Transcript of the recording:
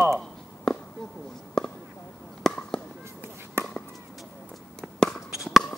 All. 4-4-1.